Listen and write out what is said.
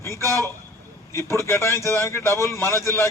ఇంకా ఇప్పుడు కేటాయించేదానికి డబుల్ మన జిల్లా.